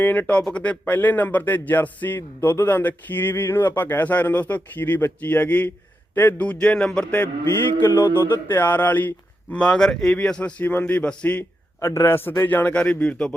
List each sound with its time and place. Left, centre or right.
0.0 s a man's voice: left
6.1 s a man's voice: left
6.4 s speech: centre
7.1 s a man's voice: left
9.5 s speech: centre
10.6 s speech: left
11.8 s a man's voice: left
12.5 s speech: left
12.8 s speech: centre